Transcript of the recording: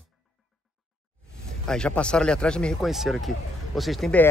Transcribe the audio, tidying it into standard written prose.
Aí já passaram ali atrás, já me reconheceram aqui. Vocês têm BR.